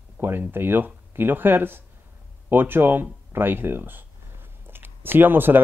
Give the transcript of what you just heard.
42 kHz, 8 ohm, raíz de 2. Si vamos a la